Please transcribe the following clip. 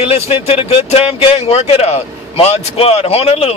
You're listening to the Good Time Gang, work it out. Mod Squad, Honolulu.